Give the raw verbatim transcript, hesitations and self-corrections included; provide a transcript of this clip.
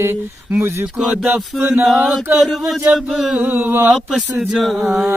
मुझको दफना कर वो जब वापस जाए।